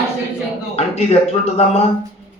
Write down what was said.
అంటే ఇది ఎట్లుంటుందమ్మా?